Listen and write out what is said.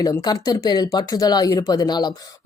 கர்த்தர் பேரில் பற்றுதலாய் இருப்பதனாலும்.